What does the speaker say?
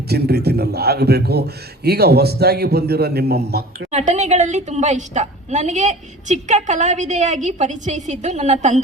ಹೆಚ್ಚಿನ ರೀತಿಯಲ್ಲಿ ಆಗಬೇಕು. ಈಗ ಹೊಸದಾಗಿ ಬಂದಿರೋ ನಿಮ್ಮ ಮಕ್ಕಳು ನಟನೆಗಳಲ್ಲಿ ತುಂಬಾ ಇಷ್ಟ ನನಗೆ. ಚಿಕ್ಕ ಕಲಾವಿದೆಯಾಗಿ ಪರಿಚಯಿಸಿದ್ದು ನನ್ನ ತಂದೆ.